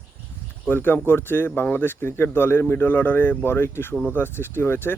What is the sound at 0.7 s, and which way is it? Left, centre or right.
Speech, left.